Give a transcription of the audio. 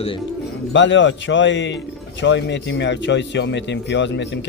بله، چای میتیم، یک چای سیاه میتیم، پیاز میتیم.